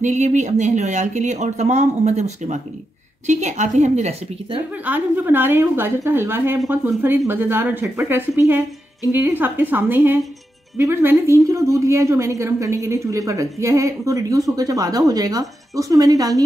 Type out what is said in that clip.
अपने लिए भी, अपने अहल अयाल के लिए और तमाम उम्मत मुस्लिमा के लिए। ठीक है, आते हैं अपनी रेसिपी की तरफ। आज हम जो बना रहे हैं वो गाजर का हलवा है। बहुत मुनफरिद, मज़ेदार और झटपट रेसिपी है। इंग्रेडिएंट्स आपके सामने हैं। व्यूअर्स, मैंने 3 किलो दूध लिया है जो मैंने गर्म करने के लिए चूल्हे पर रख दिया है। तो रिड्यूस होकर जब आधा हो जाएगा तो उसमें मैंने डालनी।